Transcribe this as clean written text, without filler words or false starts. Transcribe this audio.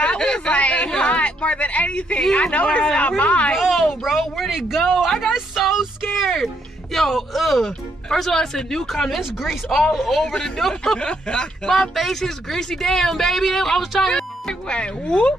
I was like hot more than anything. I know it's not mine. Go, bro? Where'd it go? I got so scared. Yo, ugh. First of all, it's a new condom. It's grease all over the door. My face is greasy. Damn, baby. I was trying to. Went whoop.